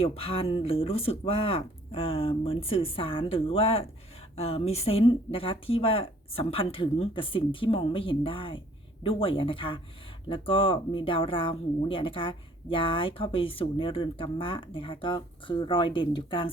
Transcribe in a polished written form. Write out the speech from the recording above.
กี่ยวพันหรือรู้สึกว่า เหมือนสื่อสารหรือว่า มีเซนส์นะคะที่ว่าสัมพันธ์ถึงกับสิ่งที่มองไม่เห็นได้ด้วยนะคะ แล้วก็มีดาวราหูเนี่ยนะคะย้ายเข้าไปสู่ในเรือนกัมมะนะคะก็คือรอยเด่นอยู่กลาง